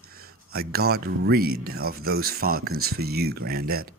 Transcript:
I got rid of those falcons for you, Grandad.